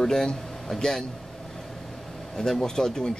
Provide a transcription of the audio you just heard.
It in again, and then we'll start doing.